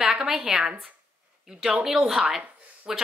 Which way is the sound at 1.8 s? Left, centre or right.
Centre.